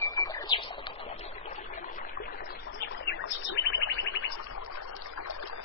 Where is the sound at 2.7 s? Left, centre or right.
Left.